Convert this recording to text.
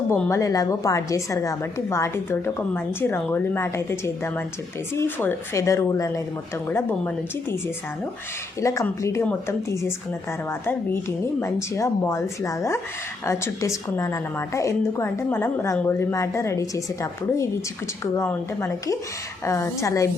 బొమ్మలు ఎలాగో పాటు చేశారు కాబట్టి వాటితోటి ఒక మంచి రంగోలీ మ్యాట్ అయితే చేద్దామని చెప్పేసి ఈ ఫెదర్ ఊల్ అనేది మొత్తం కూడా బొమ్మ నుంచి తీసేసాను. ఇలా కంప్లీట్గా మొత్తం తీసేసుకున్న తర్వాత వీటిని మంచిగా బాల్స్ లాగా చుట్టేసుకున్నాను అన్నమాట. ఎందుకు అంటే మనం రంగోలీ మ్యాట్ రెడీ చేసేటప్పుడు ఇవి చిక్కు చిక్కుగా ఉంటే మనకి చాలా.